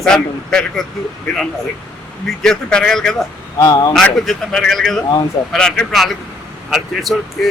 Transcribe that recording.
Sir పెరగొద్దు మీరు అన్నారు. మీకు జీతం పెరగాలి కదా, నాకు జీతం పెరగాలి కదా. అవును సార్. మరి అంటే ఇప్పుడు వాళ్ళు చేసే వాళ్ళకి.